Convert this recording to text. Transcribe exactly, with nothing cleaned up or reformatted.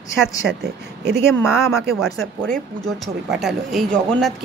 সাথে সাথে এদিকে মা আমাকে হোয়াটসঅ্যাপ করে পুজোর ছবি পাঠালো। এই জগন্নাথকে।